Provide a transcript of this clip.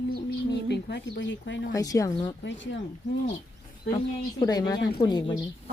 มุมีมีเป็นควายที่บ่เฮ็ดควายน้อย ควายเชื่องเนาะ ควายเชื่องฮู้ตัวใหญ่ ผู้ใดมาทางคุณอีกบัดนี้